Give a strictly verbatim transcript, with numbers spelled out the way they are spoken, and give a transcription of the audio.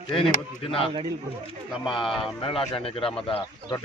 ಏನು ಇವತ್ತು ದಿನ ನಮ್ಮ ಮೇಳಗಣಿ ಗ್ರಾಮದ ದೊಡ್ಡ.